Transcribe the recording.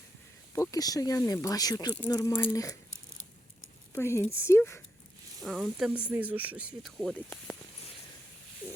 Поки що я не бачу тут нормальних пагінців, а он там знизу щось відходить.